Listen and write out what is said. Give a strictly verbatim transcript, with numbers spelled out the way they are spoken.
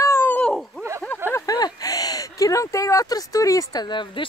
Que não tem outros turistas, né? Deixa